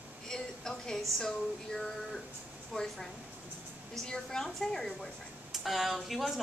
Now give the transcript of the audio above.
Okay, so your boyfriend, is he your fiance or your boyfriend? He was.